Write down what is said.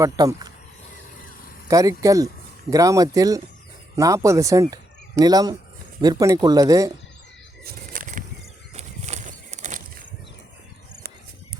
வட்டம் கரிக்கல் கிராமத்தில் 40 சென்ட் நிலம் விற்பனைக்குள்ளது.